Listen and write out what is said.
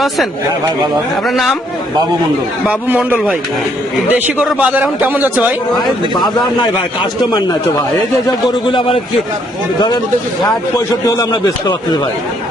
আছেন? হ্যাঁ ভাই, ভালো আছি। আপনার নাম? বাবু মন্ডল। বাবু মন্ডল ভাই, দেশি গরুর বাজার এখন কেমন যাচ্ছে ভাই? ভাই বাজার নাই ভাই, কাস্টমার নাই তো ভাই। এই যে সব গরুগুলো আমার কি ধরেন 60-65 হলে আমরা বেচতে পারতেছি ভাই।